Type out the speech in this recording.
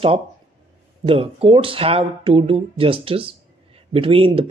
Stop. The courts have to do justice between the